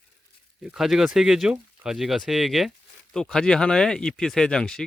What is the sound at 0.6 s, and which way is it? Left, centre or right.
Speech, centre.